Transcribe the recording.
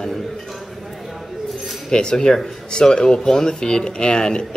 Okay, so here, so it will pull in the feed, and